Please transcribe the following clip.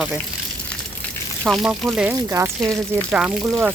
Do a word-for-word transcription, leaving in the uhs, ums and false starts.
হবে। সম্ভব হলে গাছের যে ড্রামগুলো।